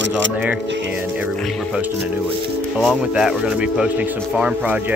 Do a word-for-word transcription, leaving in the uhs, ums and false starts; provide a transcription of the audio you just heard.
Ones on there, and every week we're posting a new one. Along with that, we're gonna be posting some farm projects.